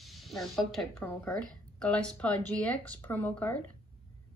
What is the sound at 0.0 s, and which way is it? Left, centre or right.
Speech, centre.